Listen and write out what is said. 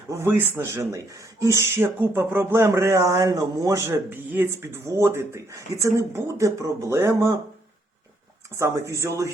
Виснажений. І ще купа проблем реально може бієць підводити. І це не буде проблема саме фізіологічна.